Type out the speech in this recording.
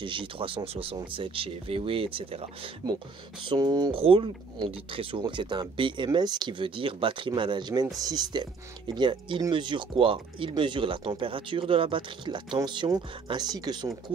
J367 chez VW, etc. Bon, son rôle, on dit très souvent que c'est un BMS qui veut dire Battery Management System. Eh bien, il mesure quoi? Il mesure la température de la batterie, la tension, ainsi que son courant.